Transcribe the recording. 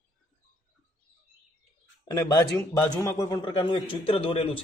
અને બાજુમાં કોઈ પણ પ્રકારનું એક ચિત્ર દોરેલું છે.